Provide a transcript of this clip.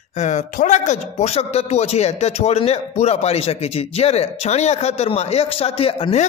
થોડાક જ પોષક તત્વો છે તે છોડને પૂરા પાડી શકે છે, જ્યારે છાણિયા ખાતરમાં એક સાથે અનેક